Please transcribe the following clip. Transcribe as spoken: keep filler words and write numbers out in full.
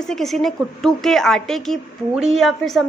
से किसी ने कुट्टू के आटे की पूड़ी या फिर।